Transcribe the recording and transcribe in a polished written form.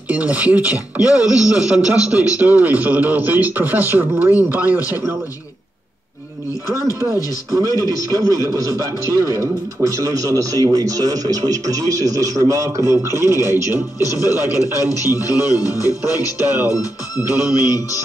In the future. Yeah, well, this is a fantastic story for the Northeast. Professor of Marine Biotechnology at Uni, Grant Burgess. We made a discovery that was a bacterium which lives on the seaweed surface, which produces this remarkable cleaning agent. It's a bit like an anti-glue. It breaks down gluey